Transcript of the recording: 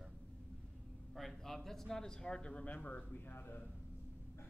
All right, that's not as hard to remember if we had a